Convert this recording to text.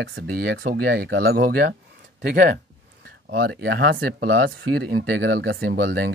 X dx हो गया, एक अलग हो गया, ठीक है। और यहाँ से प्लस फिर इंटीग्रल का सिंबल देंगे।